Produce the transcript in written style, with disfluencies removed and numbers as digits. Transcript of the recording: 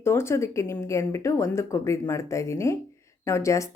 ತೋರಿಸೋದಕ್ಕೆ ನಿಮಗೆ ಅಂದ್ಬಿಟ್ಟು ಒಂದು ಕೊಬ್ಬರಿದು ಮಾಡ್ತಾಯಿದ್ದೀನಿ. ನಾವು ಜಾಸ್ತಿ.